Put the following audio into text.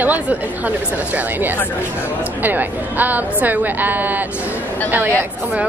Lottie is 100% Australian, yes. 100%. Anyway, so we're at LAX. Oh my god, I